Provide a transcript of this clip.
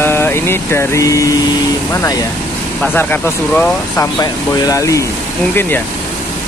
Ini dari mana ya? Pasar Kartosuro sampai Boyolali mungkin ya.